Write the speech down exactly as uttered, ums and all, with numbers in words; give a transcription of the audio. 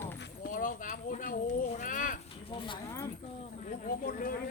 พอลองสามคนนะโอ้โหนะ ผมหมดเลย